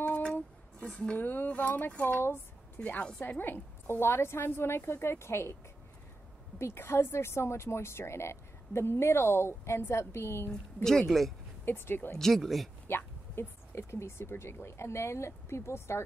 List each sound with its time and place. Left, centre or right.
0.2 s a sound: left
1.1 s speech: left
3.2 s a woman's voice: left
6.6 s a woman's voice: left
10.5 s speech: centre
11.6 s a woman's voice: left
12.2 s speech: centre
12.8 s speech: left